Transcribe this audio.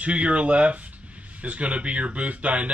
To your left is going to be your booth dinette.